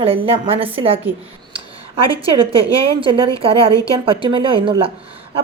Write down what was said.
എല്ലാം മനസ്സിലാക്കി അടിച്ചെടുത്ത് AN ജ്വല്ലറിക്കാരെ അറിയിക്കാൻ പറ്റുമല്ലോ എന്നുള്ള.